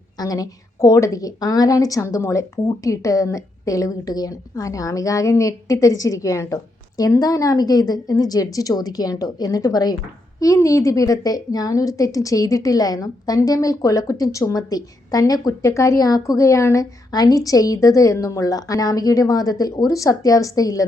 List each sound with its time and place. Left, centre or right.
0.2 s a woman's voice: left
10.4 s a woman's voice: left
17.1 s a woman's voice: left